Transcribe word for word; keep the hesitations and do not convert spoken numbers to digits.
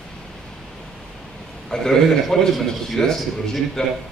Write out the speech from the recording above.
A través de las cuales una sociedad se proyecta.